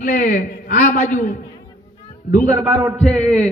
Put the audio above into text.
એટલે આ બાજુ ડુંગર બારોટ છે એ.